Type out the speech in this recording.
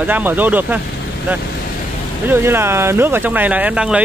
Ra mở vô được ha. Đây. Ví dụ như là nước ở trong này là em đang lấy.